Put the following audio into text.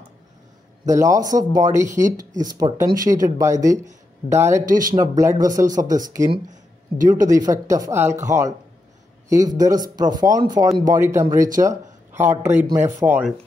The loss of body heat is potentiated by the dilatation of blood vessels of the skin due to the effect of alcohol. If there is profound fall in body temperature, heart rate may fall.